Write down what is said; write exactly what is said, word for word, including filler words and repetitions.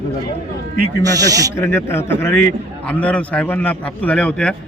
पीक विम्याच्या शेतकऱ्यांच्या त- तक्रारी आमदार साहेबांना प्राप्त झाल्या होत्या.